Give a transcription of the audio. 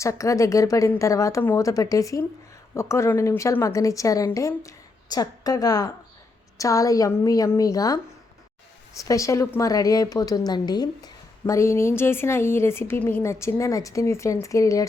చక్కగా దగ్గర పడిన తర్వాత మూత పెట్టేసి ఒక 2 నిమిషాలు మగ్గనిచ్చారంటే చక్కగా చాలా యమ్మీ యమ్మీగా స్పెషల్ ఉప్మా రెడీ అయిపోతుందండి. మరి నేను చేసిన ఈ రెసిపీ మీకు నచ్చిందా? నచ్చితే మీ ఫ్రెండ్స్కి, రిలేటివ్స్.